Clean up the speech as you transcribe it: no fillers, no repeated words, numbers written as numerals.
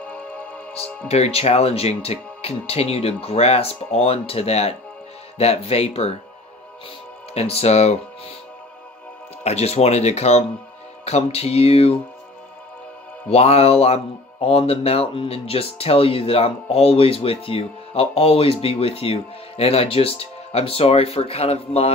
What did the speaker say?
It's very challenging to continue to grasp on to that vapor. And so I just wanted to come to you while I'm on the mountain and just tell you that I'm always with you. I'll always be with you. And I'm sorry for kind of